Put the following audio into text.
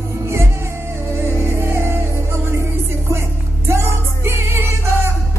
Yeah. I want to hear you say quick. Don't give up.